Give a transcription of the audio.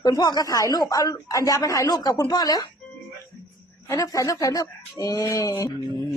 คุณพ่อก็ถ่ายรูป เอาอัญญาไปถ่ายรูปกับคุณพ่อเร็ว ถ่ายรูป ถ่ายรูป ถ่ายรูป นี่